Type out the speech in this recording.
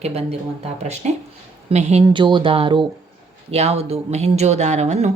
ಬಂದಿರುವಂತಹ ಪ್ರಶ್ನೆ, ಮೆಹೆಂಜೋದಾರೋ ಯಾವುದು? ಮೆಹೆಂಜೋದಾರವನ್ನು.